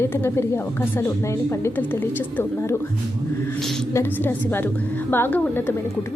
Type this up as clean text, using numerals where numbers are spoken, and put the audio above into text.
విపరీతంగా పెరిగే అవకాశాలు ఉన్నాయని పండితులు తెలియజేస్తూ ఉన్నారు. ధనుసు రాశి వారు బాగా ఉన్నతమైన కుటుంబ.